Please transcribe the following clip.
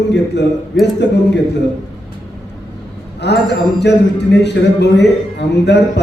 घेतलं, व्यस्त करून घेतलं. आज आमच्या दृष्टीने शरद भाऊ हे आमदार.